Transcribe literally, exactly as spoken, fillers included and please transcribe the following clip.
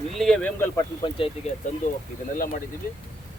ಇಲ್ಲಿಗೆ ವೇಮಗಲ್ ಪಟ್ಟಣ ಪಂಚಾಯತಿಗೆ ತಂದು ಇದನ್ನೆಲ್ಲ ಮಾಡಿದ್ದೀವಿ.